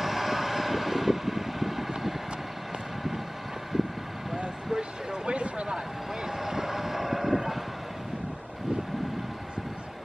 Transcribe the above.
You're waiting for that. You're waiting.